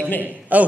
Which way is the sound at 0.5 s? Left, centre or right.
Right.